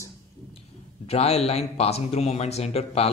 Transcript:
Draw a line passing through moment center parallel.